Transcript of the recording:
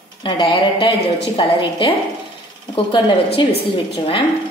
நான் டைரெக்டாக இதில் வச்சு கலரிட்டு குக்கரில் வச்சு விசில் விட்டுருவேன்.